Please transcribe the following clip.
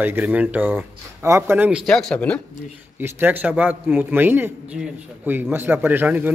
Agreement. आपका नाम इश्तियाक साहब है ना? जी। इश्तियाक साहब, आप मुतमईन है? जी इंशाअल्लाह। कोई मसला परेशानी तो?